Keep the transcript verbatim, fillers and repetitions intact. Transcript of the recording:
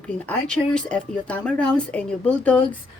Green Archers, F E U Tamaraws, N U Bulldogs,